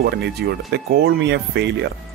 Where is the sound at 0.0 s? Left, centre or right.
Right.